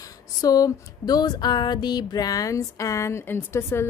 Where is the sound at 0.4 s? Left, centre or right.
Left.